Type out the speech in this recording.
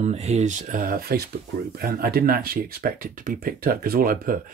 His Facebook group, and I didn't actually expect it to be picked up because all I put